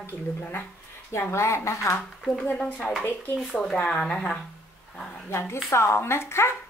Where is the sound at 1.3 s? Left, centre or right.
Left.